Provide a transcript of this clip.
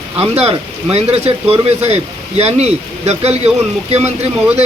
आमदार महेंद्रशेठ थोरवे साहेब यांनी दखल घेऊन मुख्यमंत्री महोदय.